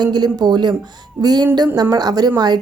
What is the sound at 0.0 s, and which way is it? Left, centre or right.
Speech, right.